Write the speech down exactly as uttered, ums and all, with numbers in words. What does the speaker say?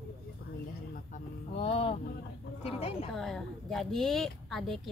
Pemindahan makam. Oh, ceritain gitu ya. Jadi adik.